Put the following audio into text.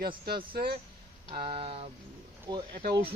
গাছটা আছে একটা ওষুধ।